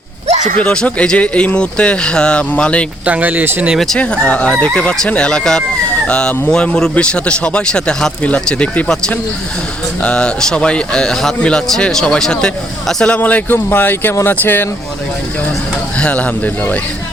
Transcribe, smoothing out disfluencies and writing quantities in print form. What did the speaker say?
সুপ্রিয় দর্শক, এই যে এই মুহূর্তে মানিক টাঙ্গাইলে এসে নেমেছে। দেখতে পাচ্ছেন এলাকার ময় মুরব্বীর সাথে সবাই সাথে হাত মিলাচ্ছে, দেখতেই পাচ্ছেন সবাই হাত মিলাচ্ছে সবার সাথে। আসসালামু আলাইকুম ভাই, কেমন আছেন? হ্যাঁ, আলহামদুলিল্লাহ ভাই।